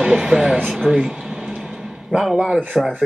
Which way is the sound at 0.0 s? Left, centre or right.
Centre.